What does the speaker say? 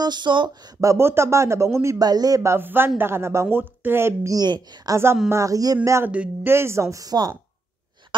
Nyonso babota bana bango mibale, bavandaka na bango très bien. Aza marié, mère de deux enfants.